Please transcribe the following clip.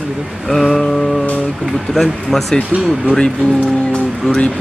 Gitu? Kebetulan masa itu 2000.